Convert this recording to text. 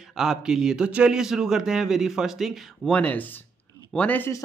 आपके लिए। तो चलिए शुरू करते हैं। Very first thing, 1s। 1s is